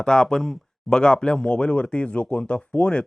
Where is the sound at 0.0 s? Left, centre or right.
Centre.